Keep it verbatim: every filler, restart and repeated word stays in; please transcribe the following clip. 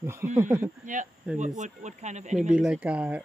Mm-hmm. Yeah. Maybe What, what what kind of animal is Maybe like a.